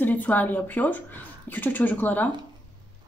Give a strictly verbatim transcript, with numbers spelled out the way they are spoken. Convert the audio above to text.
Ritüel yapıyor küçük çocuklara.